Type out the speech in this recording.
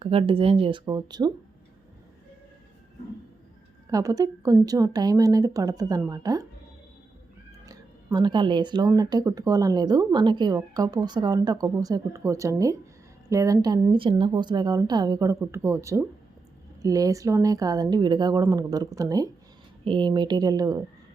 చక్కగా డిజైన్ చేసుకోవచ్చు. కాకపోతే కొంచెం టైం అనేది పడుతుంది అనమాట. మనకు ఆ లేస్లో ఉన్నట్టే కుట్టుకోవాలని లేదు, మనకి ఒక్క పూస కావాలంటే ఒక్క పూసే కుట్టుకోవచ్చండి. లేదంటే అన్ని చిన్న పూసలే కావాలంటే అవి కూడా కుట్టుకోవచ్చు. లేస్లోనే కాదండి, విడిగా కూడా మనకు దొరుకుతున్నాయి ఈ మెటీరియల్.